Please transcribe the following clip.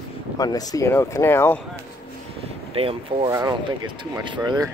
On the C&O Canal. Dam 4, I don't think it's too much further.